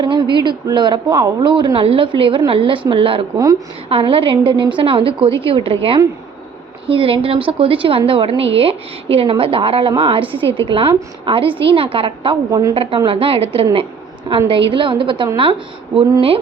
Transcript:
வீடுக்குள்ளே வரப்போ அவ்வளோ ஒரு நல்ல ஃப்ளேவர், நல்ல ஸ்மெல்லாக இருக்கும். அதனால் 2 நிமிஷம் நான் வந்து கொதிக்க விட்டுருக்கேன். இது 2 நிமிஷம் கொதித்து வந்த உடனேயே இதில் நம்ம தாராளமாக அரிசி சேர்த்துக்கலாம். அரிசி நான் கரெக்டாக 1.5 டம்ளர் தான் எடுத்திருந்தேன். அந்த இதில் வந்து பார்த்தோம்னா 1.